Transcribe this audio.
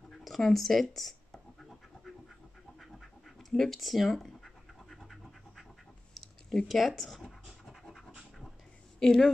37, le petit 1, le 4 et le